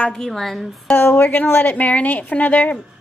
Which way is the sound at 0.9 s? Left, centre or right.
Left.